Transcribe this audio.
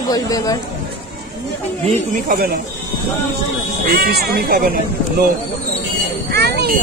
বলবে এবার। তুমি খাবে না, এই পিস তুমি খাবে না, নো।